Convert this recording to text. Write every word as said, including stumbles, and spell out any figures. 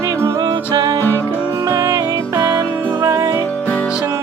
ได้รู้ใจก็ไม่เป็นไร ฉัน